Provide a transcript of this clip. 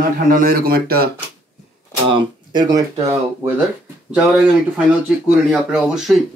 না ঠান্ডা না, এরকম একটা ওয়েদার। যাওয়ার আগে আমি একটু ফাইনাল চেক করে নিই। আপনারা অবশ্যই।